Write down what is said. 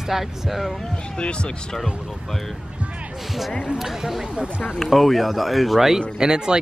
Stack, so. They just start a little fire. Oh yeah, that is right? Good. And it's